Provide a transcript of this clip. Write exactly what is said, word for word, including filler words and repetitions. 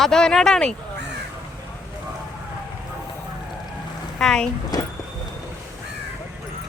മാധവനാടാണ്. Hi.